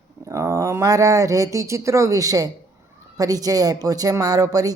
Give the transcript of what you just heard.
મારા રેતી ચિત્રો વિશે પરિચય આપ્યો છે. મારો.